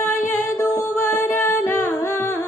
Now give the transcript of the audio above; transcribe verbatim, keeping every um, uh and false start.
ಯದುವರಲ.